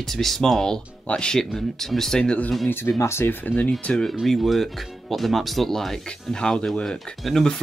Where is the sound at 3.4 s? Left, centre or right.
Left.